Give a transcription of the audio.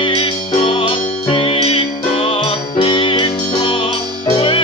Tick tock, tick tock, tick tock.